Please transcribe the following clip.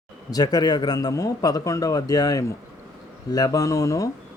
జెకర్యా గ్రంథము 11వ అధ్యాయము. లెబానోను.